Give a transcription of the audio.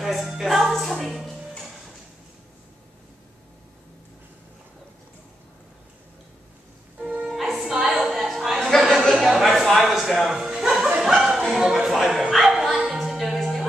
Guys, guys. Ralph is coming. I smiled that time. My fly was down. My fly down. I want him to notice me.